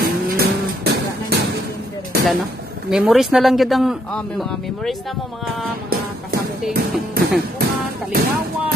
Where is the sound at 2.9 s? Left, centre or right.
Centre.